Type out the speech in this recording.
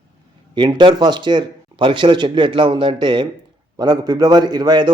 Inter first year పరీక్షల schedule ఎట్లా ఉందంటే మనకు ఫిబ్రవరి 25వ.